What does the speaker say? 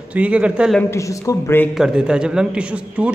तो ये क्या करता है, लंग टिश्यूज़ को ब्रेक कर देता है। जब लंग टिश्यूज़ टूट